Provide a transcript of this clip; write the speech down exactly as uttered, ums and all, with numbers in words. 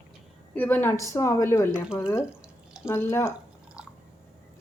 ഇതിപ്പോൾ നട്ട്സും അവലും അല്ലേ, അപ്പോൾ അത് നല്ല.